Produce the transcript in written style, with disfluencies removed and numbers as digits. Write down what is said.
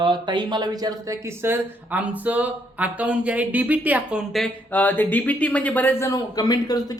ताई मला विचारत होत्या की सर, आमचं अकाउंट जे आहे डीबीटी अकाउंट आहे. ते डीबीटी म्हणजे बरेच जण कमेंट करत होते.